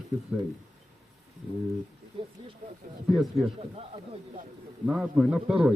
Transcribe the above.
Цей. Спецвешка. На одной, на второй.